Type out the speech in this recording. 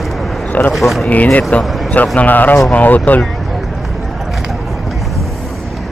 Sarap oh, init oh. Sarap ng araw, mga utol.